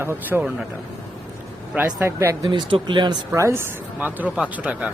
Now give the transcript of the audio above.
হচ্ছে ওড়নাটা। প্রাইস থাকবে একদম stock clearance price, মাত্র 500 টাকা।